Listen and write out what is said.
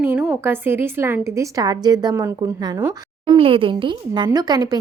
నేను ఒక సిరీస్ లాంటిది స్టార్ట్ చేద్దాం అనుకుంటున్నాను. ఏం లేదండి, నన్ను.